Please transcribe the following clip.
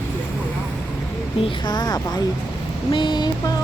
นี่ค่ะใบ เมเปิ